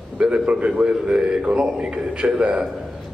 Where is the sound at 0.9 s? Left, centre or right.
Centre.